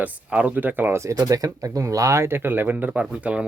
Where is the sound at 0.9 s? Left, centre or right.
Right.